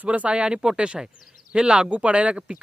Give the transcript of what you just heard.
Phosphorus आहे आणि potash आहे, हे लागू पडायला.